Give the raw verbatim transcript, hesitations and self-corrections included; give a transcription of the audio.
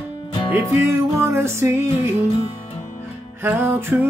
If you wanna see how true.